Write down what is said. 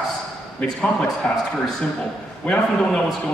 Makes complex tasks very simple. We often don't know what's going